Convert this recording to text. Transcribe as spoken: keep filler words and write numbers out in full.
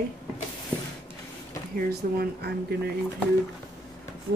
Here's the one I'm gonna include.